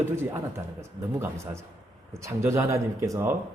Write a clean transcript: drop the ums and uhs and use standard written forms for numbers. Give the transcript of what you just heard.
두지 않았다는 것은 너무 감사하죠. 창조자 하나님께서.